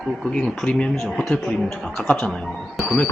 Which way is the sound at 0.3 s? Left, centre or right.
Centre.